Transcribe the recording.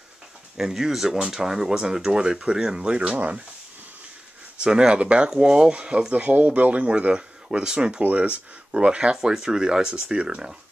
And used at one time. It wasn't a door they put in later on. So now the back wall of the whole building where the swimming pool is, we're about halfway through the Isis Theater now.